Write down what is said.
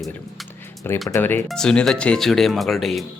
വരും. പ്രിയപ്പെട്ടവരെ, സുനിത ചേച്ചിയുടെയും മകളുടെയും.